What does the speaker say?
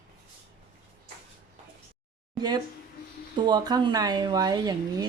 เย็บ ตัวข้างในไว้อย่างนี้